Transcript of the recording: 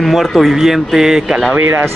Muerto viviente, calaveras.